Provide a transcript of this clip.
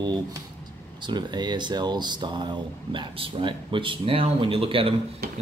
Sort of ASL style maps, right? Which now when you look at them,